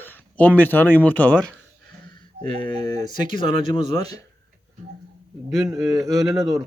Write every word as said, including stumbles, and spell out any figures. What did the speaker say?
on bir tane yumurta var. Ee, sekiz anacımız var. Dün e, öğlene doğru